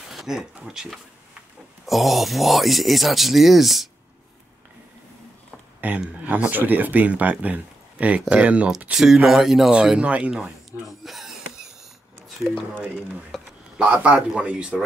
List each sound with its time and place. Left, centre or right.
0.1 s a sound: centre
0.7 s speech: centre
5.8 s speech: right; by 9.7 s centre
9.7 s speech: centre
10.9 s a sound: centre
13.3 s speech: centre
13.7 s speech: centre